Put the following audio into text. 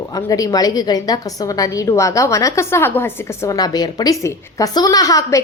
ಅಂಗಡಿ ಮಳಿಗೆಗಳಿಂದ ಕಸವನ್ನ ನೀಡುವಾಗ ಒಣ ಕಸ ಹಾಗೂ ಹಸಿ ಕಸವನ್ನ ಬೇರ್ಪಡಿಸಿ ಕಸವನ್ನ ಹಾಕಬೇಕು.